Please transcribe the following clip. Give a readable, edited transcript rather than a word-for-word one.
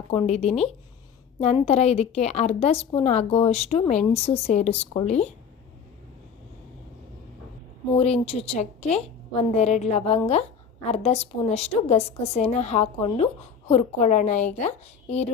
ಹಾಕ್ಕೊಂಡಿದ್ದೀನಿ. ನಂತರ ಇದಕ್ಕೆ ಅರ್ಧ ಸ್ಪೂನ್ ಆಗೋವಷ್ಟು ಮೆಣಸು ಸೇರಿಸ್ಕೊಳ್ಳಿ. 3 ಇಂಚು ಚಕ್ಕೆ, ಒಂದೆರಡು ಲವಂಗ, ಅರ್ಧ ಸ್ಪೂನಷ್ಟು ಗಸಗಸೆನ ಹಾಕ್ಕೊಂಡು ಹುರ್ಕೊಳ್ಳೋಣ. ಈಗ.